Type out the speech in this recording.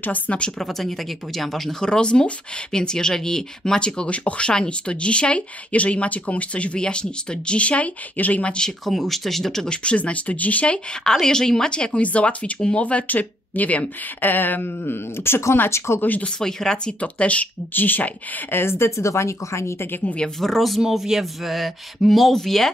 Czas na przeprowadzenie, tak jak powiedziałam, ważnych rozmów, więc jeżeli macie kogoś ochrzanić, to dzisiaj, jeżeli macie komuś coś wyjaśnić, to dzisiaj, jeżeli macie się komuś coś do czegoś przyznać, to dzisiaj, ale jeżeli macie jakąś załatwić umowę, czy nie wiem, przekonać kogoś do swoich racji, to też dzisiaj. Zdecydowanie, kochani, tak jak mówię, w rozmowie, w mowie.